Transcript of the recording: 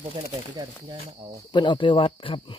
บ่แม่นเอาไปคุณยาย คุณยายมาเอา เพิ่นเอาไปวัดครับ